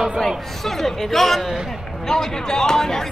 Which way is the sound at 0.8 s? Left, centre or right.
Centre.